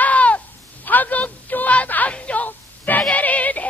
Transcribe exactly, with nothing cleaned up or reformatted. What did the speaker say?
화극조와 삼조 백일이.